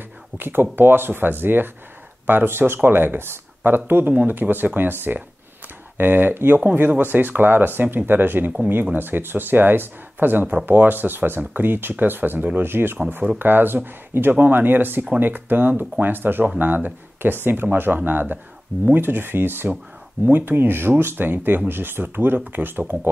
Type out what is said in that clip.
O que que eu posso fazer para os seus colegas, para todo mundo que você conhecer. E eu convido vocês, claro, a sempre interagirem comigo nas redes sociais, fazendo propostas, fazendo críticas, fazendo elogios quando for o caso, e de alguma maneira se conectando com esta jornada, que é sempre uma jornada muito difícil, muito injusta em termos de estrutura, porque eu estou concorrendo.